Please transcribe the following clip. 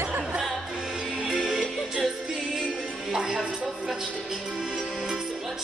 Happy just being with you. I have 12 matchstick. So much.